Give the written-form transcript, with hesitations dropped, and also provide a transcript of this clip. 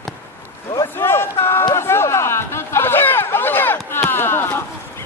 나이스! 나이스! 아버지! 아버지!